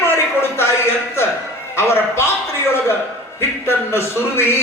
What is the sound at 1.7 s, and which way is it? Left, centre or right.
Speech, left.